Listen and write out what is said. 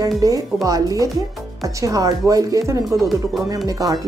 अंडे उबाल लिए थे, अच्छे हार्ड बॉयल किए थे और इनको दो दो टुकड़ों में हमने काट।